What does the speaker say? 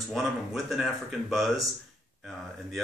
One of them with an African buzz, and the